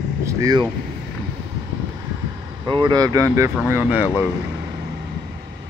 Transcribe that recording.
Steel. What would I have done differently on that load?